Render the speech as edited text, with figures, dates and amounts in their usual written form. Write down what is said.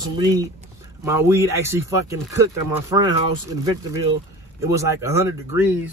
Some weed. My weed actually fucking cooked at my friend's house in Victorville. It was like 100 degrees.